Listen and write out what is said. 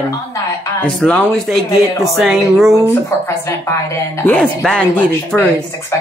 As long as they get the same rules. Support President Biden. Yes, Biden did it first.